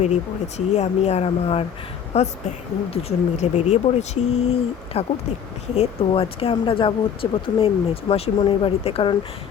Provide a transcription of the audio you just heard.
বেরিয়ে পড়েছি, আমি আর আমার হাজব্যান্ড দুজন মিলে বেরিয়ে পড়েছি ঠাকুর দেখতে। তো আজকে আমরা যাব হচ্ছে প্রথমে মেজো মাসিমণির বাড়িতে, কারণ